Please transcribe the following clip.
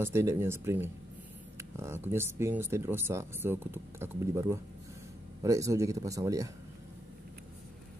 Standard punya spring ni. Aku punya spring standard rosak, so aku beli baru lah. Alright, so jom kita pasang balik lah.